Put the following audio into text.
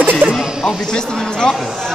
I'll be pissed if it was not.